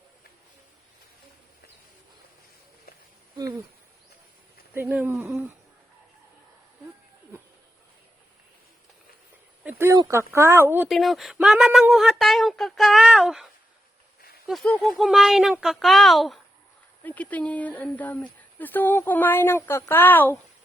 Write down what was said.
Tingnan mo. Ito yung kakao. Oh, tingnan mo. Mama, manguha tayong kakao. Gusto ko kumain ng kakao. Nakita niyo yun, ang dami. Gusto ko kumain ng kakao.